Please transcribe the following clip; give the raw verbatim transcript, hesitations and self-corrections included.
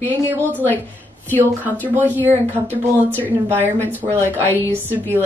Being able to like feel comfortable here and comfortable in certain environments where like I used to be like,